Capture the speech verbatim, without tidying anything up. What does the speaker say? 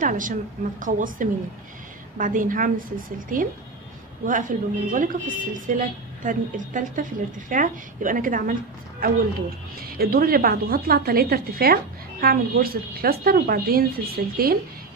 علشان ما تقوص مني. بعدين هعمل سلسلتين وهقفل بمنزلقة في السلسلة التالتة في الارتفاع. يبقى أنا كده عملت أول دور. الدور اللي بعده هطلع تلاتة ارتفاع، هعمل غرزة cluster وبعدين سلسلتين.